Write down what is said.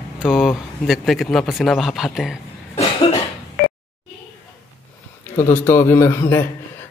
तो देखते हैं कितना पसीना बहा पाते हैं। तो दोस्तों अभी मैं अपने